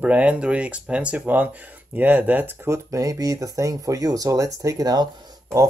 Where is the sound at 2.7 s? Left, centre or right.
Right.